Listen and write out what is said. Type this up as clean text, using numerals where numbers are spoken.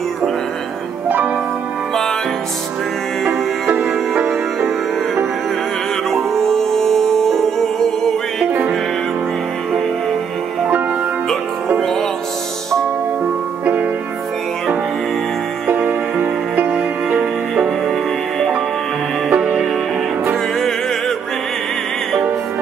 And my stead. Oh, he carried the cross for me. Carried.